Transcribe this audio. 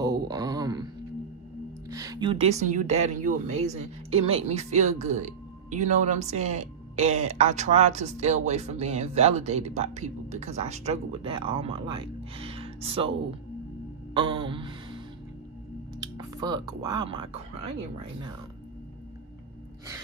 You this and you that and you amazing. It make me feel good. You know what I'm saying? And I try to stay away from being validated by people because I struggle with that all my life. So, fuck, why am I crying right now?